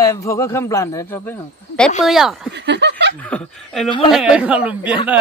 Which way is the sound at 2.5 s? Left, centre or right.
Right.